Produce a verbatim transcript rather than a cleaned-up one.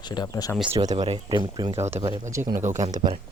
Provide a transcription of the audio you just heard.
সেটা আপনার স্বামী স্ত্রী হতে পারে, প্রেমিক প্রেমিকা হতে পারে, বা যে কোনো কাউকে আনতে পারেন।